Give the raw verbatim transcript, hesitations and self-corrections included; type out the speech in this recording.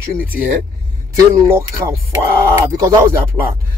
Opportunity, eh? They lock am far because that was their plan.